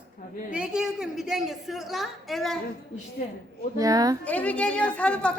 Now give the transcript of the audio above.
Tabii. Belki gün bir denge sığla eve. İşte o da Ya. Evi geliyoruz hadi bakalım.